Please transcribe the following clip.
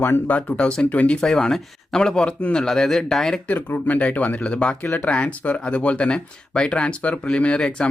1/2025 ആണ് നമ്മൾ പുറത്തു നിന്നുള്ള, അതായത് ഡയറക്റ്റ് റിക്രൂട്ട്മെന്റ് ആയിട്ട് വന്നിട്ടുള്ളത്. ബാക്കിയുള്ള ട്രാൻസ്ഫർ, അതുപോലെ തന്നെ by transfer preliminary exam.